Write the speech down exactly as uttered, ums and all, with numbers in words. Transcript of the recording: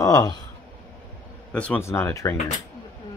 Oh, this one's not a trainer. Mm-mm.